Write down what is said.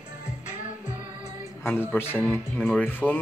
100% memory foam.